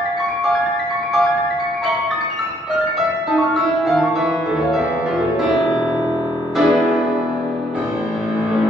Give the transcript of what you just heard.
(no speech)